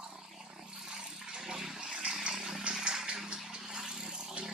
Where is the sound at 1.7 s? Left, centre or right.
Right.